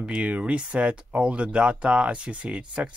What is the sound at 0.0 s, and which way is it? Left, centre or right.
Speech, centre.